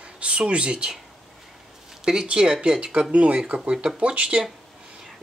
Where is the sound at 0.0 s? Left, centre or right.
Right.